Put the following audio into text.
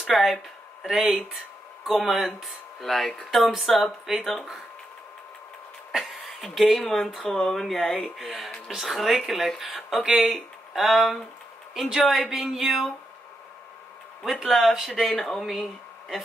Subscribe, rate, comment, Like. Thumbs up, weet toch? Gamend gewoon, jij. Ja, verschrikkelijk. Oké, enjoy being you. With love, Shade Naomi.